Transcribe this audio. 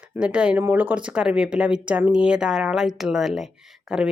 എന്നിട്ട് അതിന്റെ മുകളിൽ കുറച്ച് കറിവേപ്പില, വിറ്റാമിൻ എ ധാരാളമായിട്ടുള്ളതല്ലേ.